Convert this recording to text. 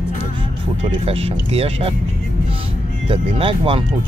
Egy Futuri Fashion kiesett, többi megvan,